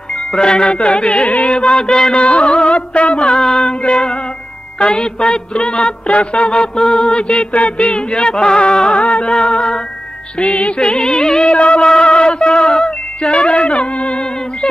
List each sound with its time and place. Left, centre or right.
0.1 s speech: centre
1.0 s music: left
1.6 s music: centre
2.2 s music: left
9.3 s music: centre
10.4 s music: left
10.8 s music: centre
11.9 s speech: centre